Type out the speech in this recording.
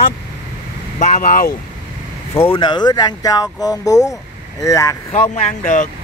Bà bầu, phụ nữ đang cho con bú là không ăn được.